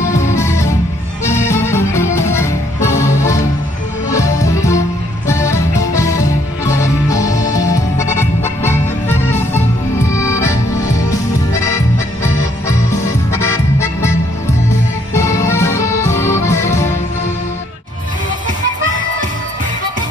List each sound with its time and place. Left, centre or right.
0.4 s music: centre
15.1 s music: centre